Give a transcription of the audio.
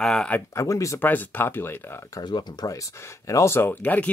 I wouldn't be surprised if Populate cards go up in price. And also, got to keep